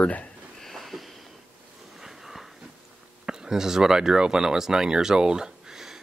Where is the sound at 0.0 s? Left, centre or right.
Left.